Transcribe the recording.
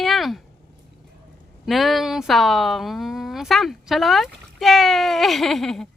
ยัง หนึ่ง สอง สาม เฉลย เย้